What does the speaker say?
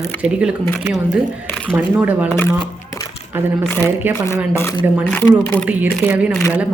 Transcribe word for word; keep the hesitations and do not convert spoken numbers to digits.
செடிகளுக்கு முக்கியம் வந்து மண்ணோட வளம் தான். அதை நம்ம செயற்கையாக பண்ண வேண்டாம். இந்த மண்புழுவை போட்டு இயற்கையாகவே நம்மளால்.